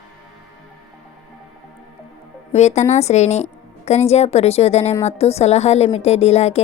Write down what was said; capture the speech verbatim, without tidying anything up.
ವೇತನ ಶ್ರೇಣಿ: ಖನಿಜ ಪರಿಶೋಧನೆ ಮತ್ತು ಸಲಹಾ ಲಿಮಿಟೆಡ್ ಇಲಾಖೆ.